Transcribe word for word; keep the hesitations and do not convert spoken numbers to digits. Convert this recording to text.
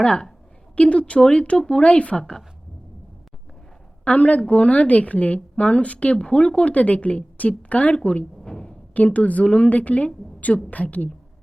কিন্তু চরিত্র পুরাই ফাঁকা। আমরা গোনা দেখলে, মানুষকে ভুল করতে দেখলে চিৎকার করি, কিন্তু জুলুম দেখলে চুপ থাকি।